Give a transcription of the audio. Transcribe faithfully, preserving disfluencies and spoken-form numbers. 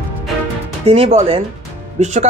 তিনি বলেন, বিশ্বকাপ।